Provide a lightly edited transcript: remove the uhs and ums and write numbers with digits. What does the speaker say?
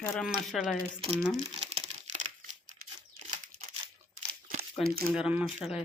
గరం మసాలా వేసుకుందాం. కొంచెం గరం మసాలా.